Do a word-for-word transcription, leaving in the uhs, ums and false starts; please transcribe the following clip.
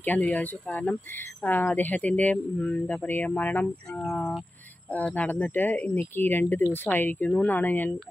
വിചാരിച്ചു. കാരണം അദ്ദേഹത്തിന്റെ എന്താ പറയുക, മരണം നടന്നിട്ട് ഇന്നേക്ക് രണ്ട് ദിവസമായിരിക്കുന്നു എന്നാണ് ഞാൻ.